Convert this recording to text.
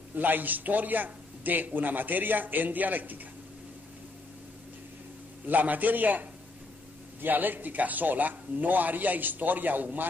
La historia de una materia en dialéctica. La materia dialéctica sola no haría historia humana.